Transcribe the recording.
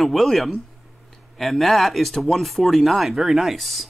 William, and that is to 149. Very nice.